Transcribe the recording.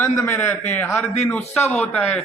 आनंद में रहते हैं, हर दिन उत्सव होता है।